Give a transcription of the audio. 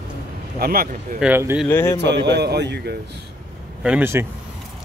I'm not gonna pay. Yeah, let him. I'll be back. All you guys. Here, let me see.